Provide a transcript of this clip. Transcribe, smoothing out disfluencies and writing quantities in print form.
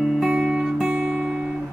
(no speech)